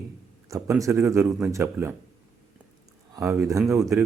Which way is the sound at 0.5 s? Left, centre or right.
Centre.